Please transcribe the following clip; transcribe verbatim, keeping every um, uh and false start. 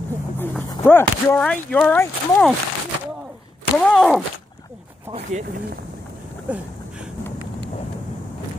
Bruh, you alright? You alright? Come on. Come on. Fuck it.